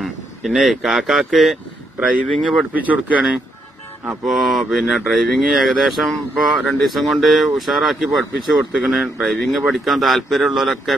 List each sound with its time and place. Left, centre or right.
0.0 s speech: centre
2.0 s speech: centre
4.3 s speech: centre